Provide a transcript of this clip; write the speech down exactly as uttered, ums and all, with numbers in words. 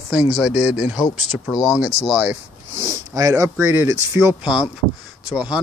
Things I did in hopes to prolong its life. I had upgraded its fuel pump to a Honda.